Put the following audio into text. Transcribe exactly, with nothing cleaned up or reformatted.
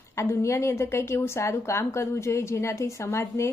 આ દુનિયાની અંદર કંઈક એવું સારું કામ કરવું જોઈએ જેનાથી સમાજને.